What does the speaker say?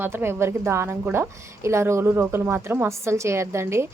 మాత్రం ఎవరికి దానం కూడా ఇలా రోలు రోకలు మాత్రం అస్సలు చేయొద్దండి.